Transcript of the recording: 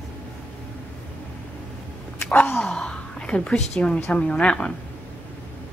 Oh, I could have pushed you on your tummy on that one.